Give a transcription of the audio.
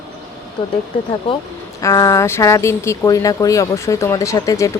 তো দেখতে থাকো, সারাদিন কি করি না করি অবশ্যই তোমাদের সাথে যেটুকু।